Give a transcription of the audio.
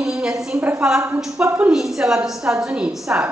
Assim, pra falar com, tipo, a polícia lá dos Estados Unidos, sabe?